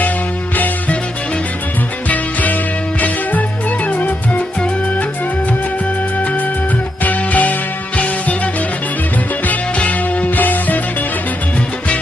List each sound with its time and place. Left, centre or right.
0.5 s music: left
2.0 s music: left
3.8 s music: left
6.2 s music: left
9.5 s music: left